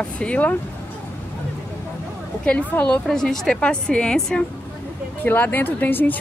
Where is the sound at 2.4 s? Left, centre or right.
Centre.